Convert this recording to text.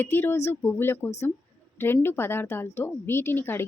ప్రతిరోజు పువ్వుల కోసం రెండు పదార్థాలతో వీటిని కడిగి.